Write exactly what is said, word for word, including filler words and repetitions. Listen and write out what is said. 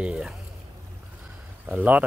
A lot.